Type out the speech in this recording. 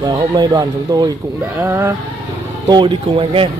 Và hôm nay đoàn chúng tôi cũng đã, tôi đi cùng anh em.